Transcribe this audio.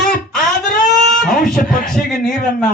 ಆದ್ರೂ ಅಂಶ ಪಕ್ಷಿಗೆ ನೀರನ್ನ.